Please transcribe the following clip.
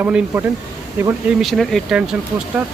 তেমন ইম্পর্টেন্ট। এবং এই মেশিনের এই টেনশন ফোর্সটা।